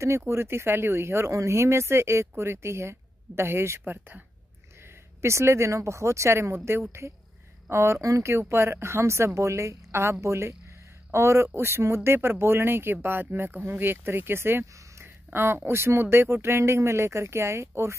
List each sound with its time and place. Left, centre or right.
0.3 s speech: right
5.2 s speech: right